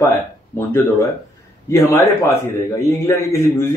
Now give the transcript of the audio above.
है, मोहनजोदड़ो है, ये हमारे पास ही रहेगा। ये इंग्लैंड के किसी म्यूजियम।